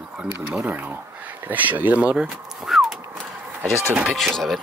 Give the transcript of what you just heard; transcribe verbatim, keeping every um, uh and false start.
According to the motor and all. Did I show you the motor? I just took pictures of it.